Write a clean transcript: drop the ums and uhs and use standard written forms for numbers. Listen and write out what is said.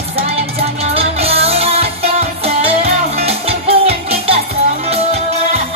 Sayang janganlah galak dan seram, hubungan kita semula.